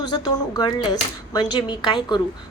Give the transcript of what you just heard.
तुझं तोंड उघडलंस म्हणजे मी काय करू?